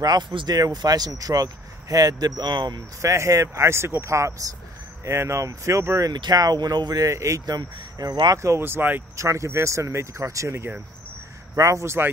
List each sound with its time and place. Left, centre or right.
0.6 s speech: right
3.0 s speech: right
3.6 s speech: right
5.0 s speech: right
6.0 s speech: right
8.5 s speech: right
9.1 s speech: right